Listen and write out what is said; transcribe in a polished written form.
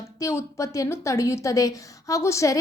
ಶಕ್ತಿಯ ಉತ್ಪತ್ತಿಯನ್ನು ತಡೆಯುತ್ತದೆ ಹಾಗೂ.